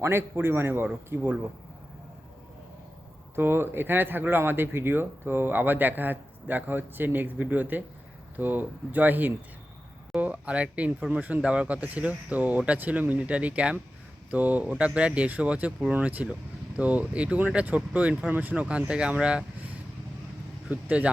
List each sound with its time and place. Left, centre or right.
0.0 s speech: right
3.3 s speech: right; by 19.5 s centre
20.7 s speech: centre